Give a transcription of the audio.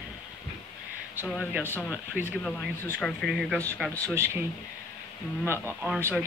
So I love you guys so much. Please give a like and subscribe if you're new here. Go subscribe to Swish King. My arms so.